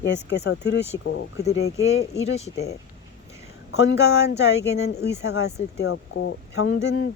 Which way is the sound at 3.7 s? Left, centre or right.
Left.